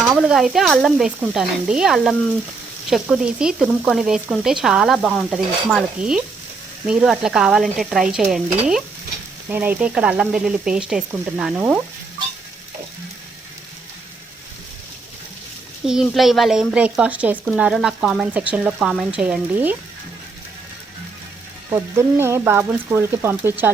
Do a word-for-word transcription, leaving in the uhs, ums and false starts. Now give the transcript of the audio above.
మామూలుగా అయితే అల్లం వేసుకుంటానండి. అల్లం చెక్కు తీసి తురుముకొని వేసుకుంటే చాలా బాగుంటుంది ఉప్మాలకి. మీరు అట్లా కావాలంటే ట్రై చేయండి. నేనైతే ఇక్కడ అల్లం వెల్లుల్లి పేస్ట్ వేసుకుంటున్నాను. ఈ ఇంట్లో ఇవాళ ఏం బ్రేక్ఫాస్ట్ చేసుకున్నారో నాకు కామెంట్ సెక్షన్లో కామెంట్ చేయండి. పొద్దున్నే బాబుని స్కూల్కి పంపించాలి.